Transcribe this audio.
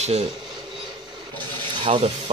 Shit. How the